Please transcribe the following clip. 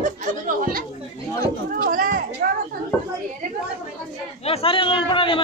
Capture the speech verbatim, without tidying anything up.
ए सारी।